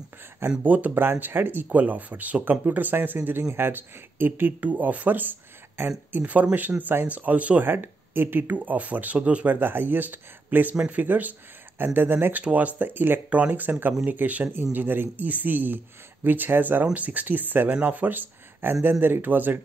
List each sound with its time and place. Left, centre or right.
0.7 s speech: right